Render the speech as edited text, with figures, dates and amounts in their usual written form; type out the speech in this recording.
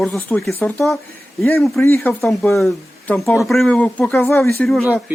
Морозостойкі сорта. І я йому приїхав, там пару прививок показав, і Сережа.